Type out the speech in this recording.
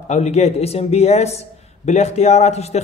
أو لقيت اسم بي S بالاختيارات إيش؟